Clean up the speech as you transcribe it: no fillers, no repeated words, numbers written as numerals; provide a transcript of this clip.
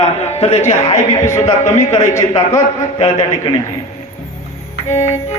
तर त्याची high BP सुद्धा कमी करायची ताकद त्याला त्या ठिकाणी आहे.